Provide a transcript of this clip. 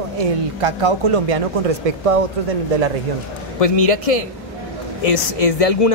El cacao colombiano con respecto a otros de la región? Pues mira que es de alguna